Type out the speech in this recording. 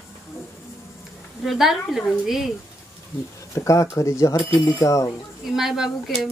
दारू P Lebon जी। तो का करी, जहर पी ली का? ई माई बाबू के।